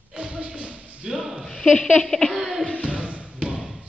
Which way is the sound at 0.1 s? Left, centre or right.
Right.